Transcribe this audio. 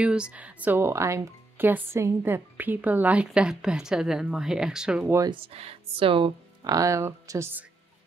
So I'm guessing that people like that better than my actual voice. So I'll just